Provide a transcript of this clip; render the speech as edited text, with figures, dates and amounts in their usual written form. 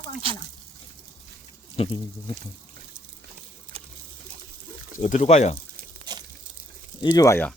어디로 가요? 이리 와요.